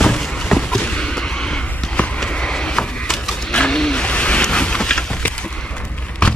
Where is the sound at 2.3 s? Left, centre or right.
Centre.